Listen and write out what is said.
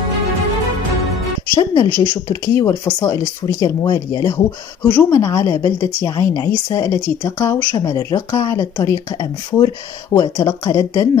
شن الجيش التركي والفصائل السورية الموالية له هجوما على بلدة عين عيسى التي تقع شمال الرقة على الطريق M4، وتلقى ردا.